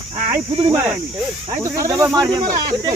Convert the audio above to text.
આ ફૂદડી મારવાની. આ તો ફૂદડી જબર મારશે એમ તો.